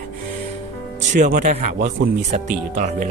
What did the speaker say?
เชื่อว่าถ้าหากว่าคุณมีสติอยู่ตลอดเวลา